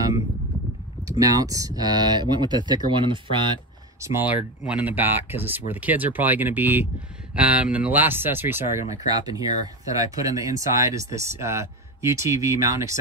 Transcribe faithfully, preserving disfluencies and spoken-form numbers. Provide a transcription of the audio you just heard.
Mounts. Uh, I went with the thicker one in the front, smaller one in the back, because it's where the kids are probably gonna be. Um, and then the last accessory, sorry, I got my crap in here, that I put in the inside is this uh, U T V mountain accessory.